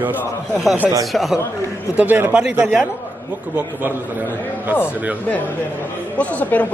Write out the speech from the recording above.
Ciao, tutto bene? Ciao. Parli italiano? Poco poco parlo italiano. Grazie. Oh, bene, bene. Posso sapere un